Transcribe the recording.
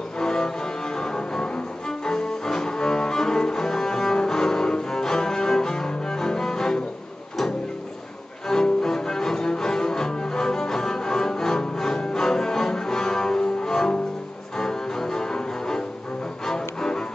(no speech)